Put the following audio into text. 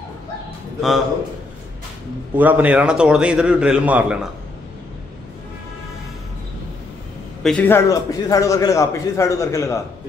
हाँ, पूरा बनेरा ना तोड़ दें, इधर भी ड्रिल मार लेना। पिछली साइड करके लगा, पिछली साइड करके लगा।